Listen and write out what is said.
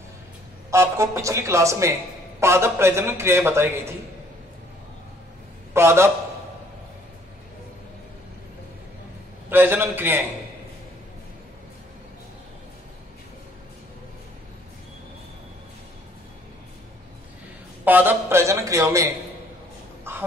आपको पिछली क्लास में पादप प्रजनन क्रियाएं बताई गई थी। पादप प्रजनन क्रियाएं, पादप प्रजनन क्रियाओं में।